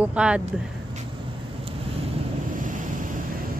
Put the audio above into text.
Bukad.